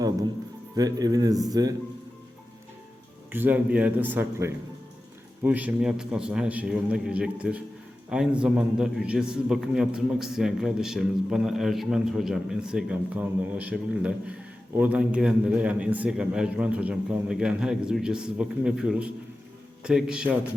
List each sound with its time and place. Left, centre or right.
0.8 s speech: centre
3.3 s a man's voice: centre